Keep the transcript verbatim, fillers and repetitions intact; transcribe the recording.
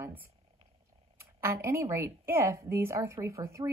At any rate, if these are three for three,